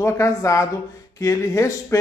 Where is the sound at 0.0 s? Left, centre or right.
Left.